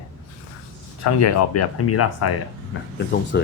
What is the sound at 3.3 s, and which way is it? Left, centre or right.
Speech, left.